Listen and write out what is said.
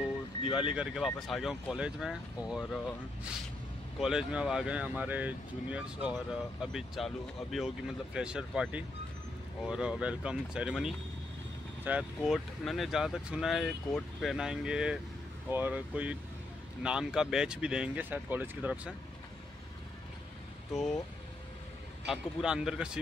तो दिवाली करके वापस आ गया हूँ कॉलेज में, और कॉलेज में अब आ गए हैं हमारे जूनियर्स, और अभी होगी मतलब फ्रेशर पार्टी और welcome ceremony. शायद कोट, मैंने जहाँ तक सुना है कोट पहनाएंगे और कोई नाम का बैच भी देंगे शायद कॉलेज की तरफ से। तो आपको पूरा अंदर का सीन।